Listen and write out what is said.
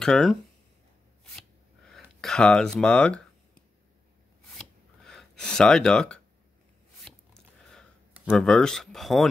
Kern, Cosmog, Psyduck, Reverse Pawn.